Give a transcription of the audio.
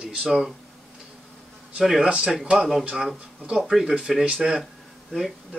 So anyway, that's taken quite a long time. I've got a pretty good finish there. They're